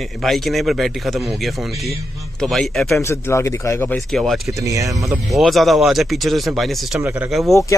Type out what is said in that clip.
भाई की नहीं पर बैटरी खत्म हो गई है फ़ोन की, तो भाई FM से ला के दिखाएगा भाई इसकी आवाज़ कितनी है। मतलब बहुत ज़्यादा आवाज़ है। पीछे जो इसमें भाई ने सिस्टम रख रखा है वो क्या।